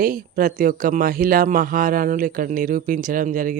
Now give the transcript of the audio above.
ప్రతి ఒక్క మహిళా మహారాణులు ఇక్కడ నిరూపించడం జరిగింది.